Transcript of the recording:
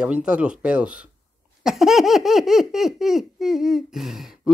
Avientas los pedos.